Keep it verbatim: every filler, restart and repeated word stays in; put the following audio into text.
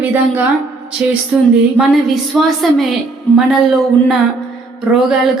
విధంగా చేస్తుంది. మన విశ్వాసమే మనల్లో ఉన్న రోగాలు.